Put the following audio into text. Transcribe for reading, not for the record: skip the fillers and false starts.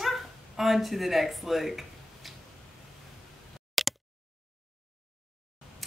On to the next look.